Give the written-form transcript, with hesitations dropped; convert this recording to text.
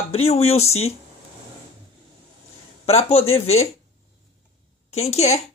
Abrir o YouSee para poder ver quem que é.